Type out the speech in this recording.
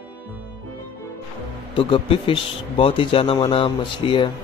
तो गप्पी फिश बहुत ही जाना माना मछली है।